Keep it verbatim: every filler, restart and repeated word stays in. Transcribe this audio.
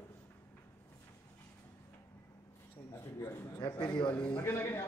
Happy Diwali. Again, again.